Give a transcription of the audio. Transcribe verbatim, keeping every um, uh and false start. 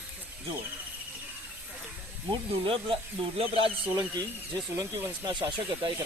જુઓ, મૂળ દુર્લભ દુર્લભરાજ સોલંકી, જે સોલંકી વંશના શાસક હતા, એક.